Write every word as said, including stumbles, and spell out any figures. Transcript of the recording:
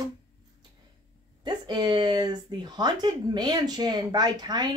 This is The Haunted Mansion by Tiny.